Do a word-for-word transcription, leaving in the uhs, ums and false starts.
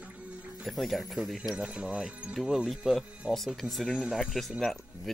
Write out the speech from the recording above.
Definitely got curly hair, not gonna lie. Dua Lipa, also considered an actress in that video.